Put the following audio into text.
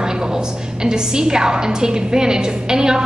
My goals and to seek out and take advantage of any